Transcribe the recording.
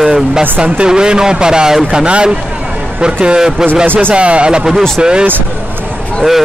Bastante bueno para el canal, porque pues gracias al apoyo de ustedes.